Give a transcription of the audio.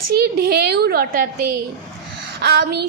ঢেউ রটাতে। আমি।